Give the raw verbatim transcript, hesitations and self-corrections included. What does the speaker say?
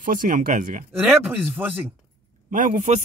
Forcing mukadzi ka. Rape is forcing. Mai kuforce.